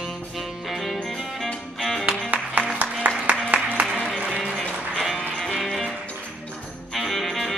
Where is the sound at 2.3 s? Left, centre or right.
Right.